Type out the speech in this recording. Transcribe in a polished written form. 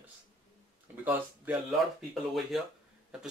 Because there are a lot of people over here. You have to